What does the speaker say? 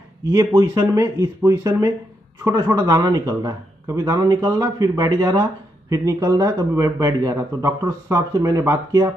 ये पोजीशन में, इस पोजीशन में छोटा छोटा दाना निकल रहा है, कभी दाना निकल रहा फिर बैठ जा रहा, फिर निकल रहा है, कभी बैठ जा रहा। तो डॉक्टर साहब से मैंने बात किया।